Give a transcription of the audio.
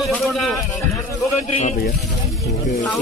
29.